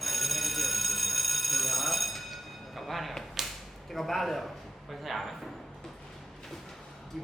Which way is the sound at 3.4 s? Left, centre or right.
Centre.